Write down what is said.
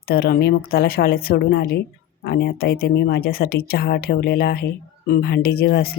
तर मी मुक्ताला शाळेत सोडून आली आणि आता इथे मी माझ्यासाठी चहा ठेवलेला आहे. भांडी जी घासली.